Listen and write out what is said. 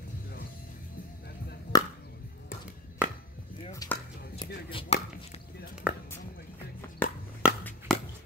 So that's what we're doing. Yeah. So you gotta get a one-way ticket.